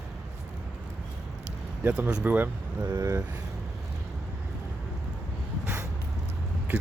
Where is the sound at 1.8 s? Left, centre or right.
Right.